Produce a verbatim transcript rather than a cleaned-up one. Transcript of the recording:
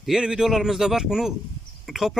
Diğer videolarımızda var. Bunu toprak.